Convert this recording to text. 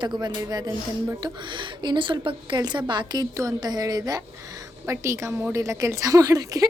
ತಗೊಬಂದಿದ್ವಿ. ಅದನ್ನು ತಂದ್ಬಿಟ್ಟು ಇನ್ನೂ ಸ್ವಲ್ಪ ಕೆಲಸ ಬಾಕಿ ಇತ್ತು ಅಂತ ಹೇಳಿದೆ. ಬಟ್ ಈಗ ಮೂಡಿಲ್ಲ ಕೆಲಸ ಮಾಡೋಕ್ಕೆ.